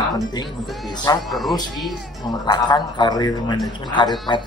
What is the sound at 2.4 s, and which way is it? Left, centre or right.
A man's voice, centre.